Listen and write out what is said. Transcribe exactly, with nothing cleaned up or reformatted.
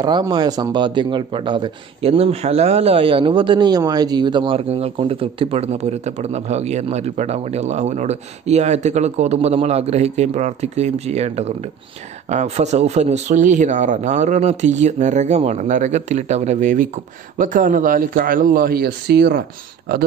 ഹറാമായ സമ്പാദ്യങ്ങൾ പെടാതെ എന്നും ഹലാലായ അനുവദനീയമായ ജീവിതമാർഗങ്ങൾ കൊണ്ട് തൃപ്തിപ്പെടുന്ന പൊരുത്തപ്പെടുന്ന ഭാഗ്യന്മാരിൽ പെടാൻ വേണ്ടി അള്ളാഹുവിനോട് ഈ ആയത്തുകളൊക്കെ ഓതുമ്പോൾ നമ്മൾ ആഗ്രഹിക്കുകയും പ്രാർത്ഥിക്കുകയും ചെയ്യേണ്ടതുണ്ട്. ഫസൗഫ നുസ്ലിഹി നാറ, നാറ തീ നരകമാണ്, നരകത്തിലിട്ട് അവനെ വേവിക്കും. വക്കാന ദാലിക അലല്ലാഹി യസീറ, അത്